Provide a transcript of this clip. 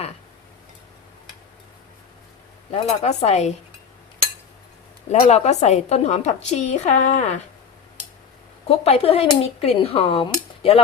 แล้วเราก็ใส่ต้นหอมผักชีค่ะ คลุกไปเพื่อให้มันมีกลิ่นหอม เดี๋ยวเรา